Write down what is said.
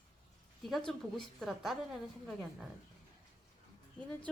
네가 좀 보고 싶더라. 다른 애는 생각이 안 나는데. 니는 좀.